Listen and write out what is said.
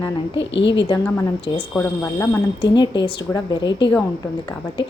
అంటే ఈ విధంగా మనం చేసుకోవడం వల్ల మనం తినే టేస్ట్ కూడా వెరైటీగా ఉంటుంది కాబట్టి.